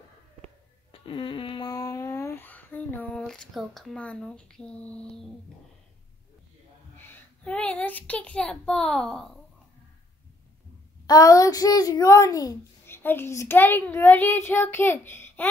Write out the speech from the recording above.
No, I know. Let's go. Come on, okay. Alright, let's kick that ball. Alex is running, and he's getting ready to kick.